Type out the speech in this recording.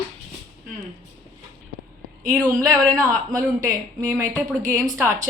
ఈ రూమ్లో ఎవరైనా ఆత్మలు ఉంటే మేమైతే ఇప్పుడు గేమ్ స్టార్ట్.